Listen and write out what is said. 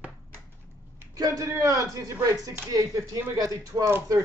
Continuing on, CNC break 68-15. We got the 12-13.